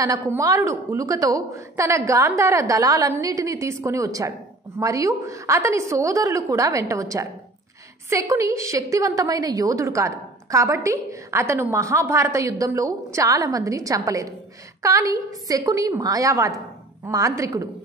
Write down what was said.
తన కుమారుడు ఉలుకతో తన గాంధార దళాలన్నిటినీ తీసుకుని వచ్చాడు. మరియు అతని సోదరులు కూడా వెంట వచ్చారు. శకుని శక్తివంతమైన యోధుడు కాదు కాబట్టి అతను మహాభారత యుద్ధంలో చాలా మందిని చంపలేదు. కానీ శకుని మాయావాది, మాంత్రికుడు.